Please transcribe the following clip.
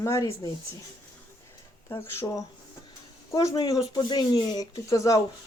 Нема різниці. Так що кожної господині, як ти казав,